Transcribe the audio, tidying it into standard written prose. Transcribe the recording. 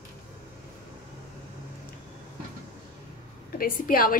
Recipe आवडली.